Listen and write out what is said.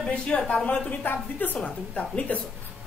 বেশি হয়, তার মানে তুমি তাপ দিতেছো না, তুমি তাপ নিতেছো।